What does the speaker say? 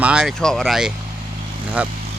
ไม้ชอบอะไร นะครับ